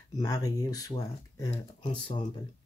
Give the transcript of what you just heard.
Mariés ou soit ensemble.